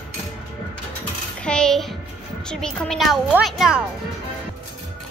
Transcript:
Okay, should be coming out right now.